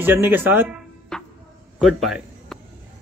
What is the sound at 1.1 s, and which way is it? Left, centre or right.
Music, centre.